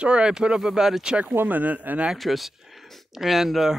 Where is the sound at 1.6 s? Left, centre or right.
Right.